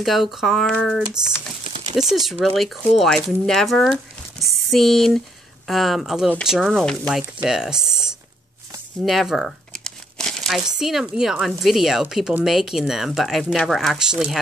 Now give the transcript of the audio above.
Go cards. This is really cool. I've never seen a little journal like this. Never. I've seen them, you know, on video, people making them, but I've never actually had